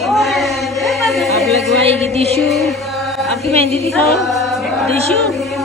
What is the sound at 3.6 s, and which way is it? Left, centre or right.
Female singing, right.